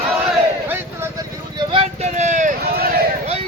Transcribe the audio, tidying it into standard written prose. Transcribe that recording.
రైతులందరికీ యూరియా వెంటనే.